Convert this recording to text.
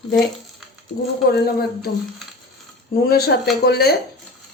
গুঁড়ো করে নেবো একদম। নুনের সাথে করলে।